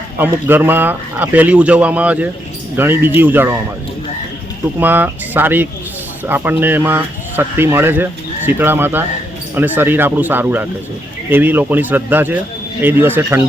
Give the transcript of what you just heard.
અમુક ઘરમાં આ પહેલી ઉજવવામાં આવે છે, ઘણી બીજી ઉજવવામાં આવે છે. ટૂંકમાં સારી આપણને એમાં શક્તિ મળે છે શીતળા માતા અને શરીર આપણું સારું રાખે છે એવી લોકોની શ્રદ્ધા છે. એ દિવસે ઠંડુ.